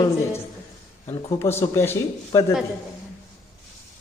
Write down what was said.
घ्यायचं आणि खूपच सोपी अशी पद्धत आहे. पद्धत आहे.